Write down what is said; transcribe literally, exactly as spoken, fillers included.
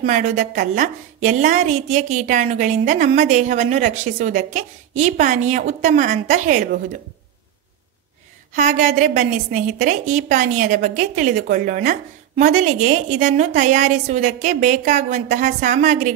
ಮಾಡುವುದಕ್ಕಲ್ಲ, ಎಲ್ಲ ರೀತಿಯ ಕೀಟಾಣುಗಳಿಂದ ನಮ್ಮ ದೇಹವನ್ನು ರಕ್ಷಿಸುವುದಕ್ಕೆ ಈ ಪಾನೀಯ ಉತ್ತಮ ಅಂತ ಹೇಳಬಹುದು. ಹಾಗಾದರೆ ಬನ್ನಿ ಸ್ನೇಹಿತರೆ, ಈ ಪಾನೀಯದ ಬಗ್ಗೆ ತಿಳಿದುಕೊಳ್ಳೋಣ. ಮೊದಲಿಗೆ ಇದನ್ನು ತಯಾರಿಸುವುದಕ್ಕೆ ಬೇಕಾಗುವಂತಹ ಸಾಮಗ್ರಿ.